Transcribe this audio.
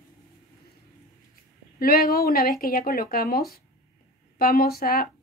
Luego, una vez que ya colocamos, vamos a